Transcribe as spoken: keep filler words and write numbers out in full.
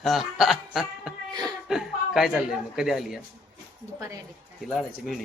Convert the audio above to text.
काय चाललंय मग? कधी आली या? दुपारी आली. ही लाडाची मेहुणी.